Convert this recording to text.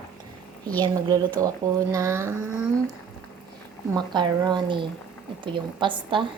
Ayan, magluluto ako ng macaroni. Ito yung pasta.